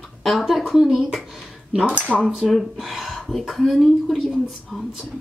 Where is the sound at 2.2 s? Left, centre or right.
Centre.